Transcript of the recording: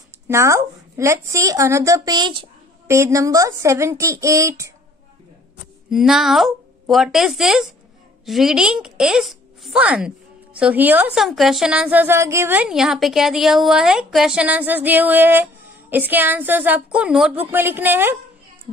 Now let's see another page, page number 78. Now what is this? Reading is fun. So here some question answers are given. यहाँ पे क्या दिया हुआ है? Question answers दिए हुए हैं। इसके आंसर्स आपको नोटबुक में लिखने हैं।